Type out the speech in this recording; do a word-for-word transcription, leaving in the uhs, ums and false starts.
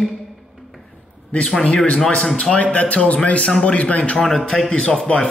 This one here is nice and tight. That tells me somebody's been trying to take this off by